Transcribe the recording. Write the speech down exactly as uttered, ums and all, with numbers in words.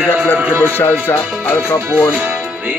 Big up Lepke Salsa, Al Capone.